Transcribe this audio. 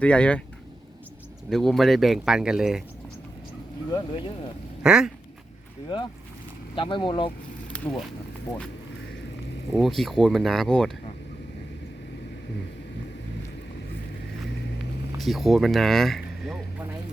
ตัวใหญ่ใช่ไหม นึกว่าไม่ได้แบ่งปันกันเลย เหลือเยอะ ฮะ เหลือ จำไม่หมดหรอกดูอ่ะบน โอ้ขี้โคลนมันหนาโพด ขี้โคลนมันหนา เดี๋ยววันไหน